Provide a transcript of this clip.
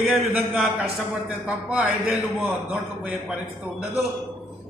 విధంగా కష్టపడితే తప్ప 5 ఏళ్ళు నోట్లు పోయే పరిస్థితి ఉండదు.